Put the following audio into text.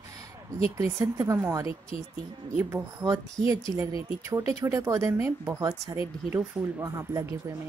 ये क्रिसेंथेमम और एक चीज़ थी, ये बहुत ही अच्छी लग रही थी। छोटे छोटे पौधे में बहुत सारे ढेरों फूल वहाँ लगे हुए मैंने।